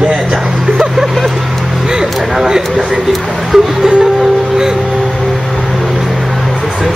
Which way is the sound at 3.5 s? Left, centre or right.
Centre.